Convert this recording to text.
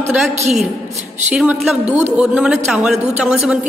खीर, क्षीर मतलब दूध, ओदना मतलब चावल, दूध चावल से बनती।